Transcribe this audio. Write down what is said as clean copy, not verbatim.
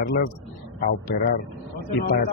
A operar y para.